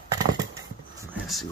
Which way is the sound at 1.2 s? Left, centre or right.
Centre.